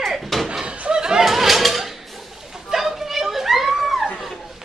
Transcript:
It's okay, listen.